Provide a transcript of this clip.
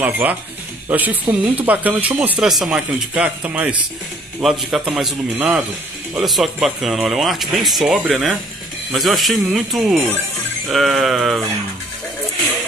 Lavar. Eu achei que ficou muito bacana. Deixa eu mostrar essa máquina de cá, que tá mais... O lado de cá tá mais iluminado. Olha só que bacana, olha, é uma arte bem sóbria, né? Mas eu achei muito...